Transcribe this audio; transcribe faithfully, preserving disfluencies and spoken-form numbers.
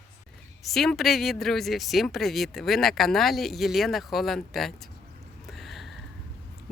Всім привіт, друзі! Всім привіт! Ви на каналі Єлена Холланд п'ять.